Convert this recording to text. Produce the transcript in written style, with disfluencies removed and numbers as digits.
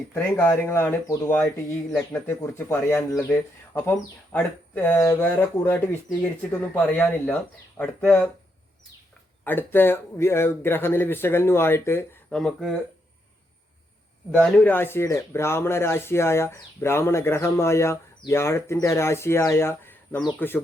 ഇത്രയും കാര്യങ്ങളാണ് പൊതുവായിട്ട് ഈ ലഗ്നത്തെക്കുറിച്ച് പറയാനുള്ളത്. അപ്പം വേറെ കൂടുതലായിട്ട് വിശദീകരിച്ചിട്ടൊന്നും പറയാനില്ല. അടുത്ത ഗ്രഹനില വിശകലനവുമായിട്ട് നമുക്ക് ധനുരാശിയുടെ ബ്രാഹ്മണ രാശിയായ ബ്രാഹ്മണ ഗ്രഹമായ വ്യാഴത്തിന്റെ രാശിയായ നമുക്ക്.